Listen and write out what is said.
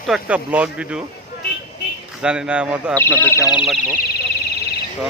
একটা blog video, জানি না আপনাদের কেমন লাগবো। তো।